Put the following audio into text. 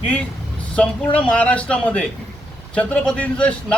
की संपूर्ण महाराष्ट्रामध्ये छत्रपतींचं नाव.